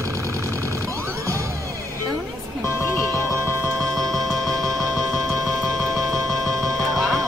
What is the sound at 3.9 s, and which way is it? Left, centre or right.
Music, centre.